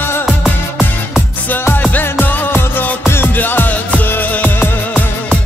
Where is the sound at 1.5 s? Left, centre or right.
Left.